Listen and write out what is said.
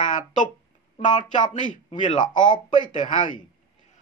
ការទប់ដល់ចប់នេះវាល្អពេកទៅហើយ។